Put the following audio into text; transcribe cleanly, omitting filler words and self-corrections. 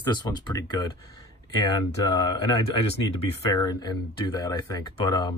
This one's pretty good. And I just need to be fair and do that, I think. But